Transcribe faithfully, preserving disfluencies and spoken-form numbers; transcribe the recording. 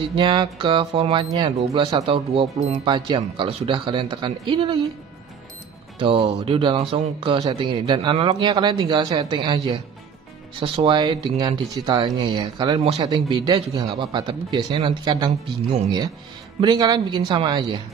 Selanjutnya ke formatnya dua belas atau dua puluh empat jam. Kalau sudah kalian tekan ini lagi. Tuh, dia udah langsung ke setting ini. Dan analognya kalian tinggal setting aja sesuai dengan digitalnya ya. Kalian mau setting beda juga nggak apa-apa, tapi biasanya nanti kadang bingung ya. Mending kalian bikin sama aja.